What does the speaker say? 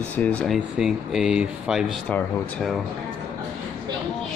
This is, I think, a 5-star hotel.